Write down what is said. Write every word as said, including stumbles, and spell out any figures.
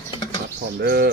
ผักพร้อมเด้อ